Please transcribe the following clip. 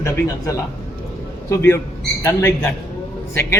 Dubbing ಅನ್ಸಲ್ಲ. So we have done like that. Second.